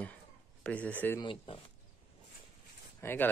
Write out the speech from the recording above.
Não precisa ser muito não. Aí, galera.